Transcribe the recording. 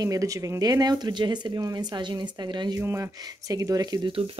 Medo de vender, né? Outro dia recebi uma mensagem no Instagram de uma seguidora aqui do YouTube.